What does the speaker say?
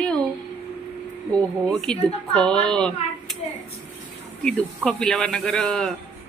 ଆଉ। ଓହୋ, କି ଦୁଃଖ, କି ଦୁଃଖ ପିଲାମାନଙ୍କର।